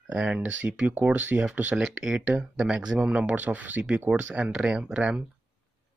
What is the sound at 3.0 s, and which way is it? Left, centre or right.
Speech, right.